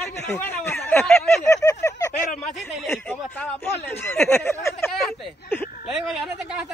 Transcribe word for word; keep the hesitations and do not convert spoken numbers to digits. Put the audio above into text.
Una buena mazacuata, dice. Pero masita, y le digo, ¿cómo estaba vos? Le digo, ¿dónde te quedaste? Le digo, ¿ya no te quedaste?